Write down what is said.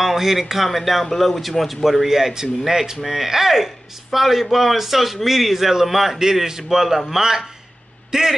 Go ahead and comment down below what you want your boy to react to next, man. Hey, follow your boy on the social medias at Lamont Did It. It's your boy Lamont Did It.